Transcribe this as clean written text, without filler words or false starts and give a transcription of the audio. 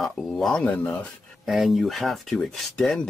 Not long enough and you have to extend.